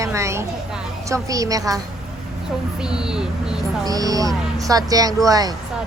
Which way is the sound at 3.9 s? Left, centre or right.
Centre.